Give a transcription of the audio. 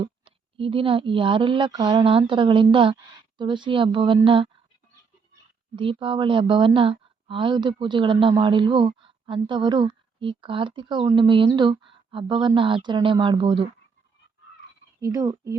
ಈ ದಿನ ಯಾರೆಲ್ಲ ಕಾರಣಾಂತರಗಳಿಂದ ತುಳಸಿ ಹಬ್ಬವನ್ನು, ದೀಪಾವಳಿ ಹಬ್ಬವನ್ನು, ಆಯುಧ ಪೂಜೆಗಳನ್ನು ಮಾಡಿಲ್ವೋ ಅಂಥವರು ಈ ಕಾರ್ತಿಕ ಹುಣ್ಣಿಮೆಯಂದು ಹಬ್ಬವನ್ನು ಆಚರಣೆ ಮಾಡ್ಬೋದು. ಇದು.